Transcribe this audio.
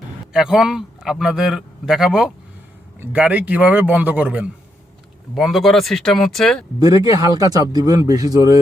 এখন আপনাদের দেখাবো গাড়ি কিভাবে বন্ধ করবেন। বন্ধ করার সিস্টেম হচ্ছে ব্রেকে হালকা চাপ দিবেন, বেশি জোরে।